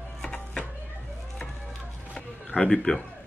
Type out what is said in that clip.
갈비뼈.